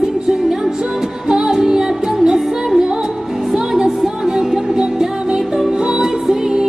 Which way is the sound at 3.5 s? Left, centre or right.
Centre.